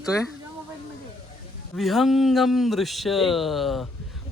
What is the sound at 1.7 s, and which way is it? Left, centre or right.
Speech, centre.